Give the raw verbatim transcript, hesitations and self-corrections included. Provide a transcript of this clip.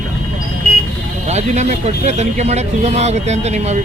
ರಾಜೀನಾಮೆ ಕೊಟ್ಟರೆ ತನಿಖೆ ಮಾಡಕ್ಕೆ ಸುಗಮ ಆಗುತ್ತೆ ಅಂತ ನಿಮ್ಮ.